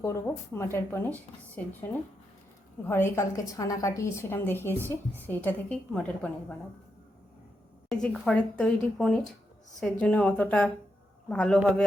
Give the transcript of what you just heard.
করব মটর পনির, সেজন্য ঘরেই কালকে ছানা কাটিয়েছিলাম, দেখিয়েছি, সেইটা থেকেই মটর পনির বানাবো। এই যে ঘরের তৈরি পনির, সেজন্য অতটা ভালো হবে।